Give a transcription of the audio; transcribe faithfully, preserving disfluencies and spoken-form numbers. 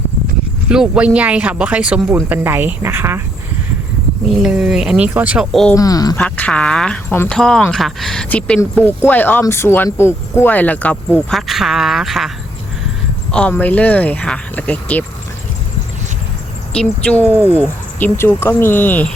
ลูกไว้ใหญ่ค่ะบ่ค่อยสมบูรณ์ปานใดนะคะ นี่เลย อันนี้ก็ชะอมผักขาหอมทองค่ะ ที่เป็นปลูกกล้วยอ้อมสวนปลูกกล้วยแล้วก็ปลูกผักขาค่ะ อ้อมไว้เลยค่ะ แล้วก็เก็บ กิมจู กิมจูก็มี